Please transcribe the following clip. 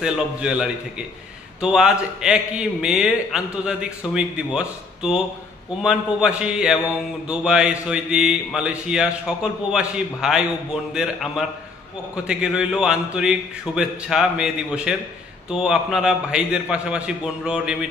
Sale of jewellery থেকে। তো আজ 1 মে আন্তর্জাতিক শ্রমিক দিবস। তো ওমান প্রবাসী এবং দুবাই, সৌদি, মালয়েশিয়া সকল প্রবাসী ভাই ও বোনদের আমার পক্ষ থেকে রইল আন্তরিক শুভেচ্ছা মে দিবসের। তো আপনারা ভাইদের পাশাপাশি বোনরাও রেমিট।